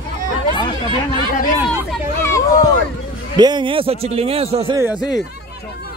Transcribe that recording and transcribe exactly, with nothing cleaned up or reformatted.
Ah, está bien, ahí está bien. Bien, eso, chiclín, eso, así, así.